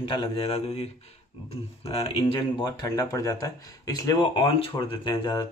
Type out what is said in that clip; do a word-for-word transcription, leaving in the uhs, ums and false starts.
घंटा लग जाएगा, क्योंकि इंजन बहुत ठंडा पड़ जाता है, इसलिए वो ऑन छोड़ देते हैं ज़्यादातर।